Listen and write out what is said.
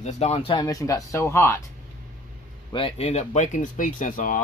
This darn transmission got so hot, it ended up breaking the speed sensor off.